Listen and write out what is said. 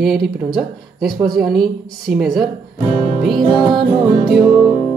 ए repeat हुन्छ। त्यसपछि अनि सी मेजर, बिरानो त्यो।